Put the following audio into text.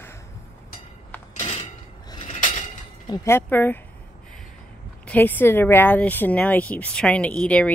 And Pepper tasted a radish and now he keeps trying to eat everything.